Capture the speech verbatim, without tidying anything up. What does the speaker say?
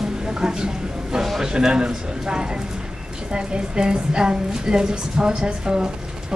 The question. Yeah, question and answer. Right, um, she said, okay, there's um, loads of supporters for.